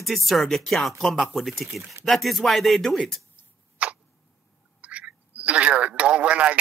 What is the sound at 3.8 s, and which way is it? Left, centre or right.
Tick, right.